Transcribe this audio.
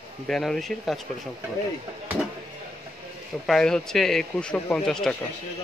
বেনারসির কাজ করে সম্পূর্ণটা। তো প্রাইস হচ্ছে 2150 টাকা।